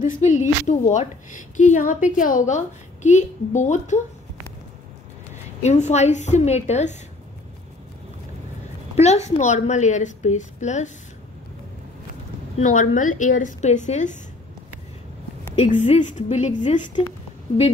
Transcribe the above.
This will lead to what, कि यहाँ पे क्या होगा कि both emphysematous plus normal air space, plus normal air spaces exist, will exist.